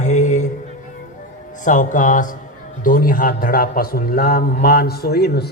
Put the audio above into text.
बाहेर. सावकाश दोन्ही हात धडापासून लांब, मान सोयीनुसार.